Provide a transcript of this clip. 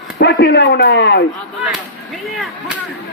పోటీలో ఉన్నాయి.